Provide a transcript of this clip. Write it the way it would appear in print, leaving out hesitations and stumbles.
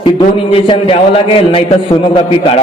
की दोन इंजेक्शन द्यावं लागेल, नाही तर सोनोग्राफी काढावं.